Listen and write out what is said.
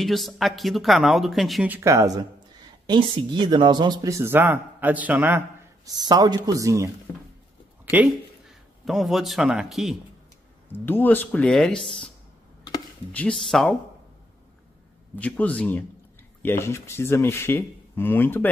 Vídeos aqui do canal do Cantinho de Casa. Em seguida, nós vamos precisar adicionar sal de cozinha, ok? Então, eu vou adicionar aqui 2 colheres de sal de cozinha. E a gente precisa mexer muito bem.